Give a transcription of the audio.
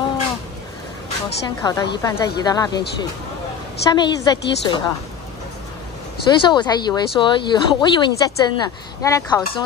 哦，我先烤到一半，再移到那边去。下面一直在滴水哈，所以说我才以为说有，我以为你在蒸呢，原来烤松。